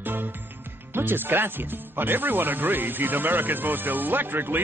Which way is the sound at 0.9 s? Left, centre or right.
Right.